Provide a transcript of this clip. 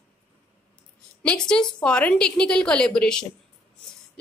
Next is foreign technical collaboration.